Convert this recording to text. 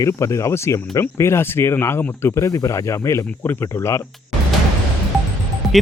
இருப்பது அவசியம் என்றும் பேராசிரியர் நாகமுத்து பிரதீபராஜா மேலும் குறிப்பிட்டுள்ளார்.